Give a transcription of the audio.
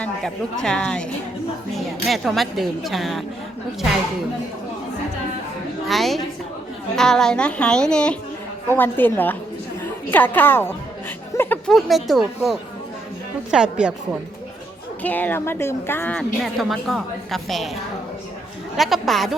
กับลูกชาย เนี่ยแม่โทมัสดื่มชา ลูกชายดื่ม ไอ อะไรนะไฮเนี่ยโอวันตินเหรอ คาข้าว แม่พูดไม่ถูกลูก ลูกชายเปียกฝน โอเคเรามาดื่มกันแม่โทมัสก็กาแฟ แล้วก็ป่าด้วย